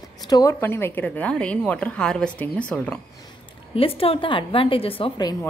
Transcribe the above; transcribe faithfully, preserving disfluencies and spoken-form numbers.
Store பண்ணி வைக்கிறது தான் ரெயின் வாட்டர் ஹார்வெஸ்டிங்னு சொல்கிறோம். List out the advantages of rain water.